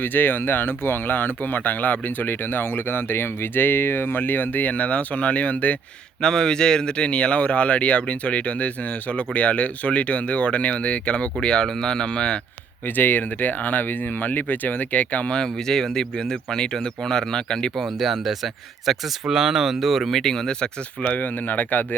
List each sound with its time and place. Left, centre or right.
0.0 s speech: left
6.2 s speech: centre
12.8 s speech: left
15.4 s speech: centre
17.8 s speech: centre
21.0 s speech: left